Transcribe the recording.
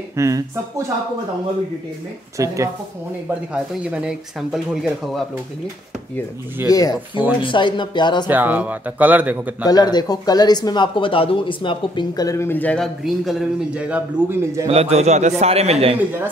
सब कुछ आपको बताऊंगा अभी डिटेल में। ठीक है। आपको फोन एक बार दिखाता हूँ, ये मैंने एक सैंपल खोल के रखा हुआ है आप लोगों के लिए। ये देखो, ये है क्यूट सा, इतना प्यारा सा फोन। क्या बात है, कलर देखो कितना प्यारा। कलर देखो, कलर इसमें मैं आपको बता दूं, इसमें आपको पिंक कलर भी मिल जाएगा, ग्रीन कलर भी मिल जाएगा, ब्लू भी मिल जाएगा, मतलब जो जो आता है सारे मिल जाएंगे। मिल जाएगा।